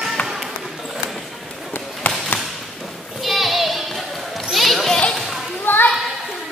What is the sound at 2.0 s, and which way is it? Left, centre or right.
Basketball bounce, left.